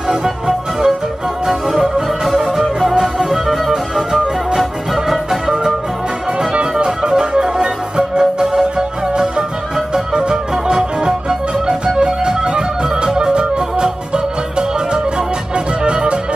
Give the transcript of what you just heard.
(no speech)